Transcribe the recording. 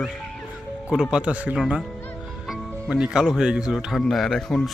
কোনো পাতা ছিল না, মানে কালো হয়ে গেছিলো ঠান্ডা। আর এখন।